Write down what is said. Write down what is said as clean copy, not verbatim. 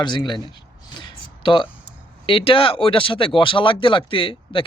Charging লাইনের। তো এটা ওইটার সাথে ঘষা লাগতে লাগতে দেখেন।